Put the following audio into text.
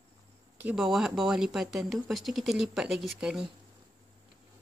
Okey, bawah lipatan tu. Lepas tu kita lipat lagi sekali.